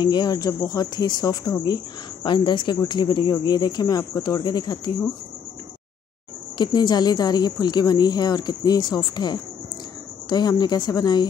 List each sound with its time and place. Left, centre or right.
0.0 s speech: centre
6.6 s speech: centre